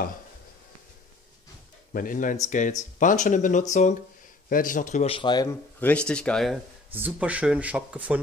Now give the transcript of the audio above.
Meine Inline-Skates waren schon in Benutzung. Werde ich noch drüber schreiben. Richtig geil. Super schönen Shop gefunden.